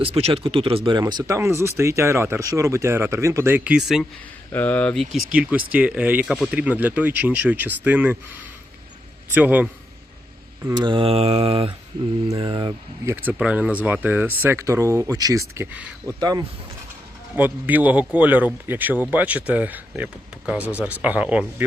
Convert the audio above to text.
Спочатку тут розберемося. Там внизу стоїть аератор. Що робить аератор? Він подає кисень в якійсь кількості, яка потрібна для тої чи іншої частини цього, як це правильно назвати, сектору очистки. От там от білого кольору, якщо ви бачите, я показую зараз. Ага, он.